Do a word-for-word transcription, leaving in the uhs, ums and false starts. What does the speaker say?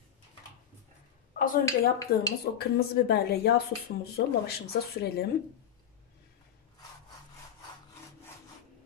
Az önce yaptığımız o kırmızı biberle yağ sosumuzu lavaşımıza sürelim.